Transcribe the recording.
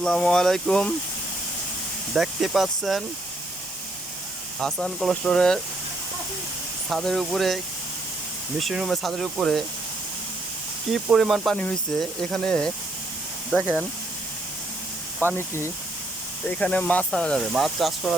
আসসালামু আলাইকুম। দেখতে পাচ্ছেন হাসান কোল্ডস্টোরের ছাদের উপরে, মেশিন রুমের ছাদের উপরে কি পরিমাণ পানি হয়েছে। এখানে দেখেন পানিটি, এখানে মাছ ছাড়া যাবে, মাছ চাষ করা।